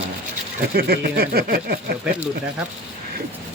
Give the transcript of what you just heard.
แต่ดีๆนะเดี๋ยวเพชรหลุดนะครับ